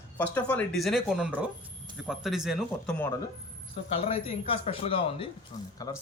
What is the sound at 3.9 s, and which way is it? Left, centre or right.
Speech, left.